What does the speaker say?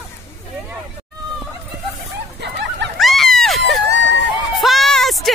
First.